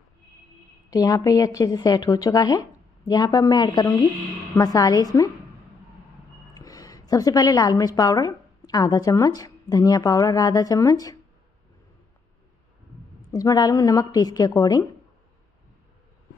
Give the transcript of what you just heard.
तो यहाँ पे ये अच्छे से सेट हो चुका है। यहाँ पर मैं ऐड करूँगी मसाले इसमें। सबसे पहले लाल मिर्च पाउडर आधा चम्मच, धनिया पाउडर आधा चम्मच, इसमें डालूंगी नमक टेस्ट के अकॉर्डिंग।